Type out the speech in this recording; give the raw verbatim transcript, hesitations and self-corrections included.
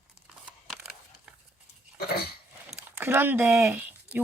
그런데.